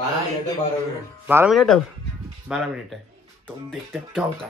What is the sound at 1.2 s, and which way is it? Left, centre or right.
Speech, centre.